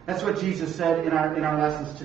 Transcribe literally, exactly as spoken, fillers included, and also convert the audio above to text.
That's what Jesus said in our, in our lessons today.